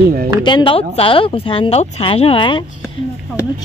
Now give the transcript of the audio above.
Cụ tên đấu chở, cụ sàn đấu xả rồi á.